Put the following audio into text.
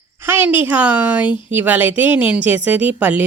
Hi అండి, hi. ఇవాళైతే నేను చేసేది పల్లీల.